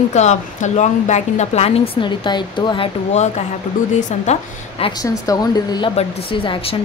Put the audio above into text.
Long ಬ್ಯಾಕಿಂದ plannings ನಡೀತಾ ಇತ್ತು. I have to work, I have to do this ಅಂತ actions ತೊಗೊಂಡಿರಲಿಲ್ಲ, but this is action.